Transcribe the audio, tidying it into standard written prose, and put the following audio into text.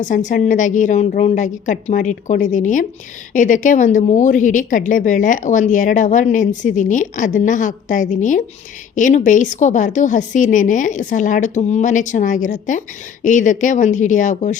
ಸಣ್ಣ ಸಣ್ಣದಾಗಿ round ರೌಂಡಾಗಿ cut ಮಾಡಿ ಇಟ್ಕೊಂಡಿದ್ದೀನಿ. ಇದಕ್ಕೆ ಒಂದು 3 ಹಿಡಿ ಕಡಲೆಬೇಳೆ ಒಂದು 2 ಅವರ್ ನೆನೆಸಿದ್ದೀನಿ, ಅದನ್ನು ಹಾಕ್ತಾಯಿದ್ದೀನಿ. ಏನು ಬೇಯಿಸ್ಕೋಬಾರ್ದು, ಹಸಿನೇನೆ ಸಲಾಡು ತುಂಬಾ ಚೆನ್ನಾಗಿರುತ್ತೆ. ಇದಕ್ಕೆ ಒಂದು ಹಿಡಿ ಆಗುವಷ್ಟು.